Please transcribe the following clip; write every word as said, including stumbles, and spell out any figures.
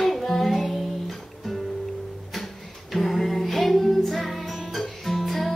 ไหม น่าเห็นใจ เธอ